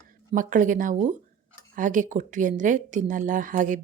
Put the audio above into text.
ಮಕ್ಕಳಿಗೆ ನಾವು ಹಾಗೆ ಕೊಟ್ವಿ ಅಂದರೆ ತಿನ್ನಲ್ಲ, ಹಾಗೆ.